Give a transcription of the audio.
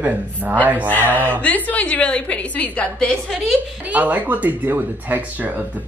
Nice. Wow. This one's really pretty. So he's got this hoodie. I like what they did with the texture of the